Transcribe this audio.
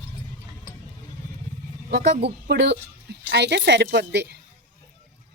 ఒక గుప్పుడు అయితే సరిపోద్ది.